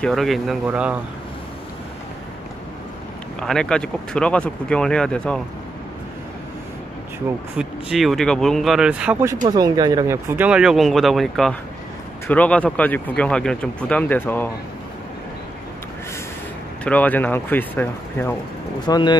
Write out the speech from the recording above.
여러 개 있는 거라 안에까지 꼭 들어가서 구경을 해야 돼서 지금 굳이 우리가 뭔가를 사고 싶어서 온 게 아니라 그냥 구경하려고 온 거다 보니까 들어가서까지 구경하기는 좀 부담돼서 들어가지는 않고 있어요. 그냥 우선은.